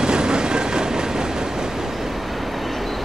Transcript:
(no speech)